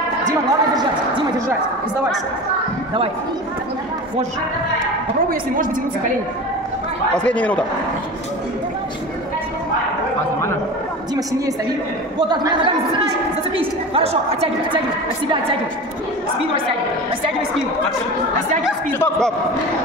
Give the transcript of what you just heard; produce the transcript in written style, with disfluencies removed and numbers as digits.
Дима, главное держать. Дима, держать. Не сдавайся. Давай. Можешь. Попробуй, если можешь, дотянуться колени. Последняя минута. Дима, сильнее стави. Вот, да, двумя ногами зацепись, зацепись. Хорошо, оттягивай, оттягивай. От себя оттягивай. Спину растягивай. Растягивай спину. Растягивай спину. Стоп. Стоп.